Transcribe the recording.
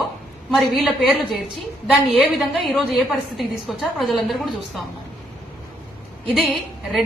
మరి వీళ్ళ పేర్లు చేర్చి దాన్ని ఏ విధంగా ఈ రోజు ఏ పరిస్థితికి తీసుకొచ్చా ప్రజలందరూ కూడా చూస్తా ఉన్నారు. ఇది రెడ్.